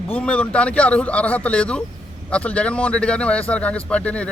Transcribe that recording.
భూమి మీద ఉండటానికి అర్హత లేదు. అసలు జగన్మోహన్ రెడ్డి గారిని, వైఎస్ఆర్ కాంగ్రెస్ పార్టీని.